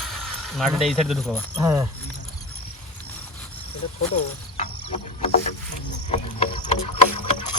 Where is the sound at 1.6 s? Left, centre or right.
Centre.